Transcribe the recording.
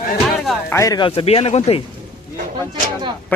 आयरगावचं. बियाणं कोणतं आहे?